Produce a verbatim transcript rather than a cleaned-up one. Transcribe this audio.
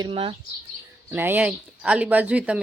અને અહીંયા આલી બાજુ તમે.